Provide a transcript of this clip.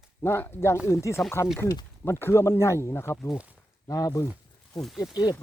นะอย่างอื่นที่สำคัญคือมันเครือมันใหญ่นะครับ ดูนะบึงพุ่นเอฟเอฟ